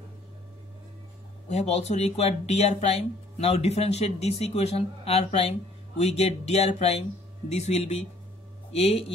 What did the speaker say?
We have also required dr prime. Now differentiate this equation r prime, we get dr prime. This will be a.